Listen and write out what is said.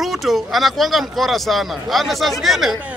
Ruto anakuanga mkora sana. Ana saa zingine.